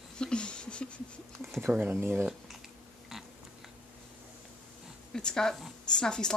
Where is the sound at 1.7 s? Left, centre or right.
Right.